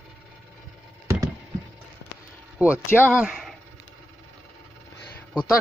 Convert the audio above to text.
Вот тяга. Вот так.